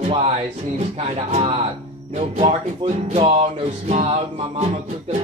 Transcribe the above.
Why, it seems kinda odd. No barking for the dog, no smog. My mama cooked the